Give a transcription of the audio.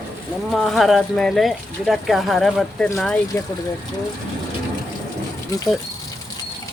ನಮ್ಮ ಆಹಾರ ಆದಮೇಲೆ ಗಿಡಕ್ಕೆ ಆಹಾರ ಮತ್ತು ನಾಯಿಗೆ ಕೊಡಬೇಕು ಅಂತ.